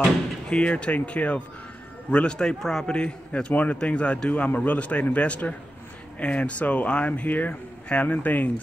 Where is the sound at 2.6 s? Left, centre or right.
Centre.